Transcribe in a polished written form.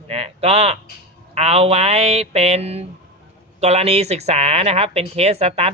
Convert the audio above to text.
นะก็เอาไว้เป็น กรณีศึกษานะครับ เป็น case study.